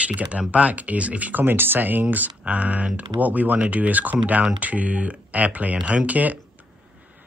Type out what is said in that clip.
Get them back is if you come into settings, and what we want to do is come down to AirPlay and HomeKit.